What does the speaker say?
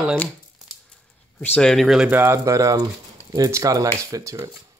Per se, any really bad, but it's got a nice fit to it.